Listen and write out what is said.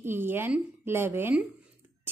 EN 11.